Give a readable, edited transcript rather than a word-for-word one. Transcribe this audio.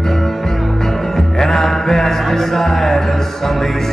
And I pass beside the Sunday.